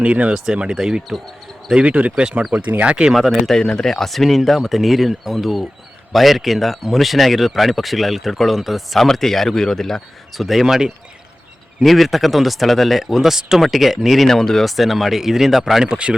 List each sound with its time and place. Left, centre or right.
0.0 s speech: right
2.6 s speech: right
2.8 s speech: right
3.2 s speech: centre
3.6 s speech: centre
10.4 s speech: centre
11.8 s speech: centre
14.3 s speech: centre
15.9 s speech: right